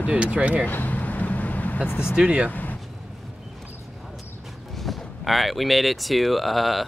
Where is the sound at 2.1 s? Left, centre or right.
Right.